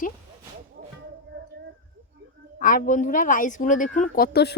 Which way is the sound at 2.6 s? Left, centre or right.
Left.